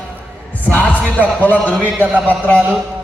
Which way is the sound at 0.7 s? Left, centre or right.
Centre.